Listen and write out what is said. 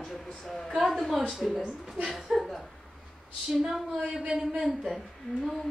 Cad măștile. Da. Și n-am evenimente. Nu.